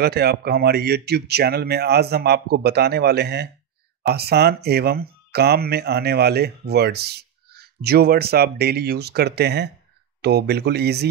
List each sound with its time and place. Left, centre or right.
0.0 s speech: right